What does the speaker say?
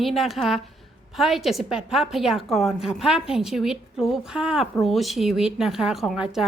นี้นะคะไพ่78 ภาพพยากรณ์ค่ะ ภาพแห่งชีวิตรู้ภาพรู้ชีวิตนะคะของอาจารย์